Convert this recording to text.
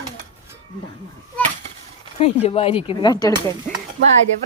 അതിന്റെ ഭാര്യക്ക് കട്ടെടുക്കാൻ ഭാര്യ.